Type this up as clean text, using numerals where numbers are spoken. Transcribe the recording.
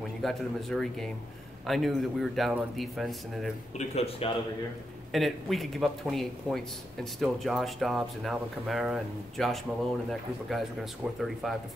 When you got to the Missouri game, I knew that we were down on defense and that We'll do Coach Scott over here. We could give up 28 points and still Josh Dobbs and Alvin Kamara and Josh Malone and that group of guys were going to score 35 to